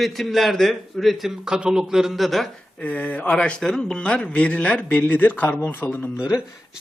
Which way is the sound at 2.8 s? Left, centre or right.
Left.